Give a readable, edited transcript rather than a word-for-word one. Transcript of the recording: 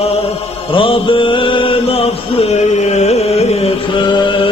ܪܒܐ ܢܦܨܝܚܐ.